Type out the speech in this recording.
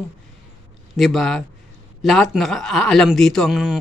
'Di ba? Lahat na alam dito ang